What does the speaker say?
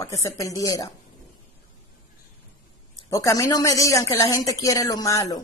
Para que se perdiera. Porque a mí no me digan que la gente quiere lo malo.